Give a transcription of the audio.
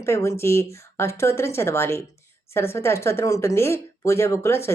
ఉంచి అష్టోత్తరం చదవాలి. సరస్వతి అష్టోత్తరం ఉంటుంది పూజా బుక్లో.